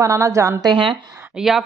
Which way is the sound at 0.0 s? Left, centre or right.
Right.